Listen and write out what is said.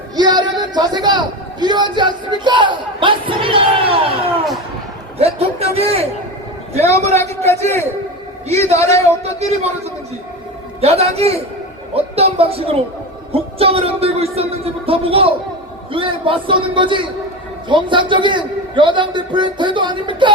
이해하려는 자세가 필요하지 않습니까? 맞습니다. 대통령이 계엄을 하기까지 이 나라에 어떤 일이 벌어졌는지, 야당이 어떤 방식으로 국정을 흔들고 있었는지부터 보고 그에 맞서는 거지 정상적인 여당 대표의 태도 아닙니까?